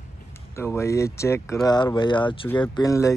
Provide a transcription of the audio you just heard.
तो भाई ये चेक करो यार, भाई आ चुके हैं पिन ले।